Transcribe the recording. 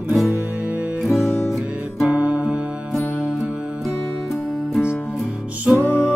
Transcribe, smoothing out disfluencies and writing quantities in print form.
De paz.